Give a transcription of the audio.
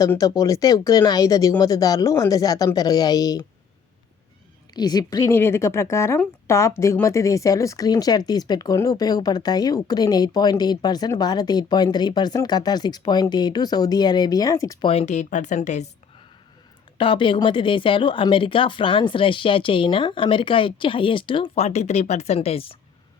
పోలిస్తే ఉక్రెయిన్ ఆయుధ దిగుమతిదారులు 100% పెరిగాయి. ఈ సిప్రి నివేదిక ప్రకారం టాప్ దిగుమతి దేశాలు స్క్రీన్ షాట్ తీసి పెట్టుకోండి, ఉపయోగపడతాయి. Ukraine 8.8%, Bharat 8.3%, Qatar 6.8, Saudi Arabia 6.8%. Top ఎగుమతి దేశాలు America, France, Russia, China. America వచ్చి హైయెస్ట్ 43%.